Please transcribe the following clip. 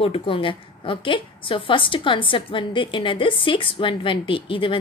போட்டுக்கோங்க. Okay, so first concept வந்து என்னது? 6 120. இது.